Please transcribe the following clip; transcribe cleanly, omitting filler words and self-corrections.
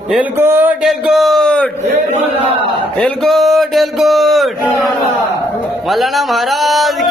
Yelkot Yelkot Yelkot Yelkot Mallanna Maharaj.